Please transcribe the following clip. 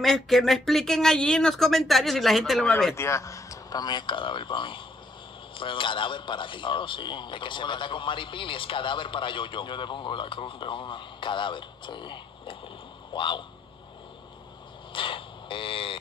Me expliquen allí en los comentarios y la gente lo va a ver. También es cadáver para mí. Pero, cadáver para ti. Oh, sí. El que se meta con Maripily es cadáver para Yoyo. Yo te pongo la cruz de una. Cadáver. Sí. Wow.